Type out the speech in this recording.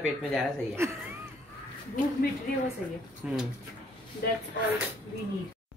पेट में जा रहा, सही है। भूख मिट रही है, वो सही है। That's all we need.